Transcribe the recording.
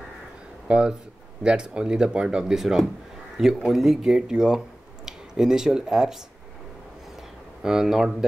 because that's only the point of this ROM. You only get your initial apps, not the